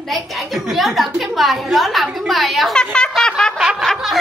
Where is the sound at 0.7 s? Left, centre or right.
Centre.